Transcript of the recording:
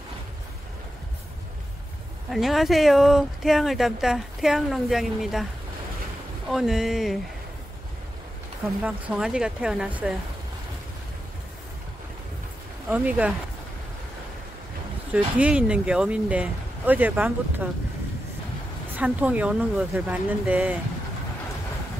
안녕하세요. 태양을 닮다 태양농장입니다. 오늘 금방 송아지가 태어났어요. 어미가 저 뒤에 있는 게 어미인데 어제 밤부터 산통이 오는 것을 봤는데.